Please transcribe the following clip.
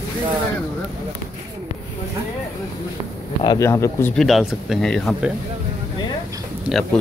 आप यहाँ पे कुछ भी डाल सकते हैं। यहाँ पे आपको।